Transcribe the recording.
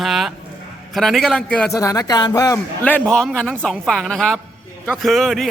ฮะ ขณะนี้กำลังเกิดสถานการณ์เพิ่มเล่นพร้อมกันทั้งสองฝั่งนะครับ ก็คือนี่